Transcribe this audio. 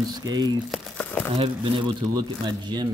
Unscathed. I haven't been able to look at my gem.